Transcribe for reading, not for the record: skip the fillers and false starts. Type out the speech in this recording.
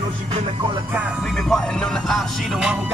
She finna call the cops, we been parting on the op. She the one who.